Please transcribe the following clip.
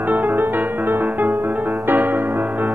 (no speech)